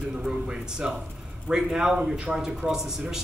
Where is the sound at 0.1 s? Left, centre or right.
Centre.